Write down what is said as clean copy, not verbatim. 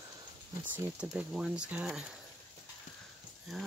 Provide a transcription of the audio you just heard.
Let's see if the big one's got... Yeah,